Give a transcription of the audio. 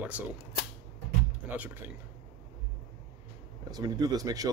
Like so. And now it should be clean. Yeah, so when you do this, make sure